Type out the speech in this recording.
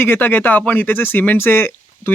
घेता घेता आपण इथे जे सिमेंटचे तुम्ही.